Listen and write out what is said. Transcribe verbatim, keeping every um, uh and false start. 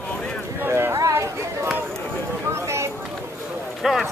Yeah. All right. Come on, babe.